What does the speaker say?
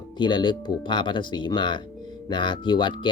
ที่ระลึกผูกผ้าพัทธสีมานะที่วัดแก้